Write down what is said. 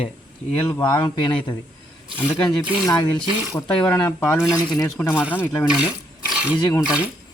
ఏళ్ళు బాగా పెయిన్ అవుతుంది. అందుకని చెప్పి నాకు తెలిసి కొత్త ఎవరైనా పాలు పిండడానికి నేర్చుకుంటే మాత్రం ఇట్లా పిండండి, ఈజీగా ఉంటుంది.